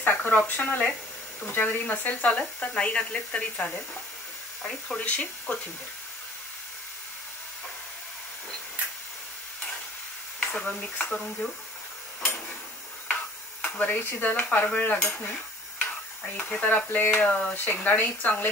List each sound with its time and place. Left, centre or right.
0.0 s speech: left
4.9 s speech: left
10.6 s speech: left
13.1 s stir: left
13.9 s speech: left
16.3 s speech: left
17.6 s speech: left